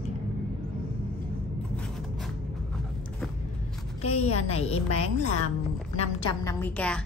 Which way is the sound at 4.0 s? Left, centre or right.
Centre.